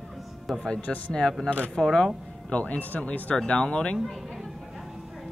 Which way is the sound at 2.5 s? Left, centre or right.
Left.